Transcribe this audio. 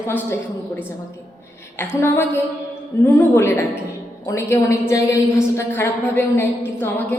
5টায় phone করেছে আমাকে। এখনও আমাকে নুনু বলে ডাকে। অনেকে অনেক জায়গায় এই ভাষাটা খারাপভাবেও নেয়, কিন্তু আমাকে।